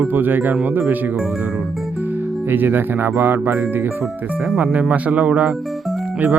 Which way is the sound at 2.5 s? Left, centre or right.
Right.